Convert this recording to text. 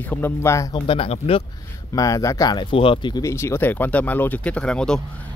Không đâm va, không tai nạn ngập nước mà giá cả lại phù hợp thì quý vị anh chị có thể quan tâm alo trực tiếp cho Khải Đăng ô tô.